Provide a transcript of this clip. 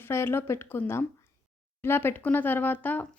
ఫ్రైయర్లో పెట్టుకుందాం. ఇలా పెట్టుకున్న తర్వాత.